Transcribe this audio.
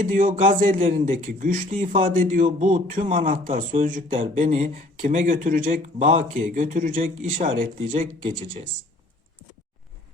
Diyor? Gazellerindeki güçlü ifade diyor. Bu tüm anahtar sözcükler beni kime götürecek? Baki'ye götürecek, işaretleyecek, geçeceğiz.